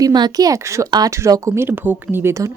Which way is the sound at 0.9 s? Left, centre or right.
Right.